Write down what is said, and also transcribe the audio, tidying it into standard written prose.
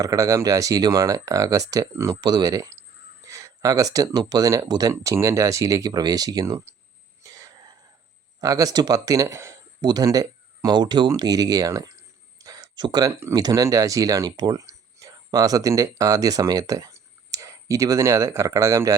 കർക്കിടകം രാശിയിലുമാണ് August 30 വരെ. August 30-ന് ബുധൻ ചിങ്ങം രാശിയിലേക്ക് പ്രവേശിക്കുന്നു. ആഗസ്റ്റ് 10-ന് ബുധന്റെ മൗഢ്യവും തീരുകയാണ്. ശുക്രൻ മിഥുനൻ രാശിയിലാണിപ്പോൾ. മാസത്തിന്റെ ആദ്യ സമയത്ത് 20-ന് അത് കർക്കടകം.